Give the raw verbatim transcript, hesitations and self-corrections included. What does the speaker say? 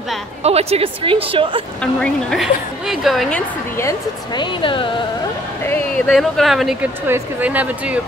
Oh, I took a screenshot. I'm Reno. We're going into the entertainer. Hey, they're not gonna have any good toys because they never do.